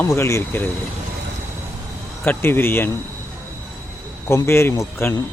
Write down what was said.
பாம்புகள் இருக்கிறது. கட்டுவிரியன், கொம்பேரி முக்கன்.